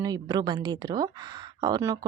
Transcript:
ಇಬ್ಬರು ಬಂದಿದ್ದರು, ಅವ್ರನ್ನೂ.